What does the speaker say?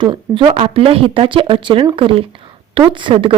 जो आपल्या हिताचे आचरण करील तोच सद्गती.